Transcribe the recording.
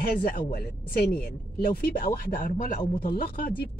هذا اولا. ثانيا، لو في بقى واحدة أرملة أو مطلقه، دي.